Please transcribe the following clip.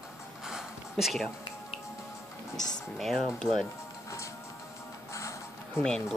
Mosquito. You smell blood. Human blood.